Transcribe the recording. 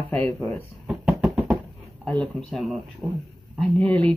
Favourites. I love them so much. Oh, I nearly